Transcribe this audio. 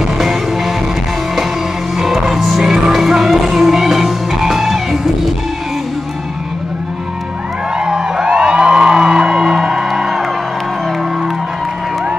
Watching over me.